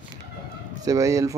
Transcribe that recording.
Se ve ahí el